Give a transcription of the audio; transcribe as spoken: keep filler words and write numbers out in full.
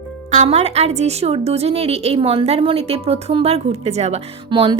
আমার আর যিশুর দুজনেরই এই মন্দারমণিতে প্রথমবার ঘুরতে যাওয়া। মন্দার।